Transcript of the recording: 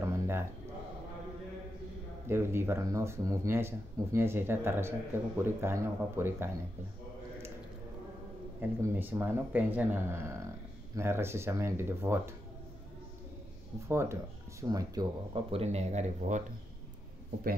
Irmandade. Deus livra nos mufnesa, mufnesa ita tarasa, ke ku pudi kaña, ku ka pudi kaña kila. El ku misti, ma no pensa na resensiamentu di votu. Votu, suma cuba, bu ka pudi nega di votu. Bu pensa.